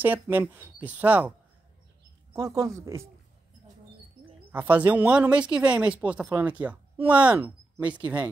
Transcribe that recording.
Mesmo. Pessoal, quando vai fazer um ano mês que vem, minha esposa tá falando aqui, ó. Um ano mês que vem.